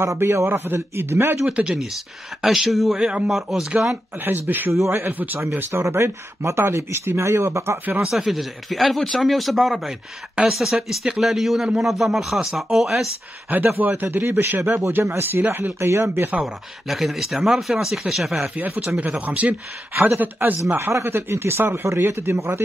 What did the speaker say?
العربية ورفض الإدماج والتجنيس. الشيوعي عمار أوزغان، الحزب الشيوعي 1946، مطالب اجتماعية وبقاء فرنسا في الجزائر. في 1947 أسس الاستقلاليون المنظمة الخاصة OS، هدفها تدريب الشباب وجمع السلاح للقيام بثورة، لكن الاستعمار الفرنسي اكتشفها. في 1953 حدثت أزمة حركة الانتصار الحريات الديمقراطية.